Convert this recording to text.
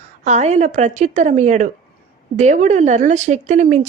ఆయన ప్రత్యుత్తరమియ్యడు. దేవుడు నరుల శక్తిని మించి.